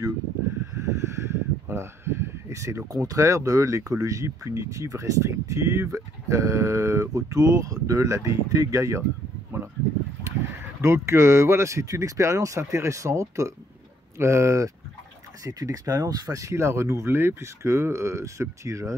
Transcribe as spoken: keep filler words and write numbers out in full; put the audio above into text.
Voilà. Et c'est le contraire de l'écologie punitive restrictive euh, autour de la déité Gaïa. Voilà. Donc euh, voilà, c'est une expérience intéressante. Euh, c'est une expérience facile à renouveler puisque euh, ce petit jeune